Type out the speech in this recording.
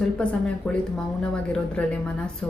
ಸ್ವಲ್ಪ ಸಮಯ ಕುಳಿತು ಮೌನವಾಗಿರೋದ್ರಲ್ಲಿ ಮನಸ್ಸು.